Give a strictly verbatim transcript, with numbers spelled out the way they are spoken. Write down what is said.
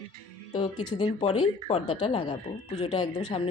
তো কিছুদিন পরেই পর্দাটা লাগাবো, পুজোটা একদম সামনে।